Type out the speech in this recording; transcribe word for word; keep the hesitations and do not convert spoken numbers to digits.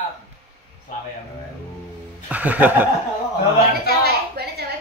Selawe ewu. Ini cewek, ini cewek.